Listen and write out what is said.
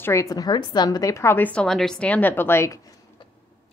And hurts them, but they probably still understand it. But like,